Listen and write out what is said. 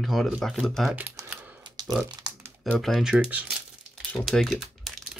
Card at the back of the pack, but they were playing tricks, so I'll take it.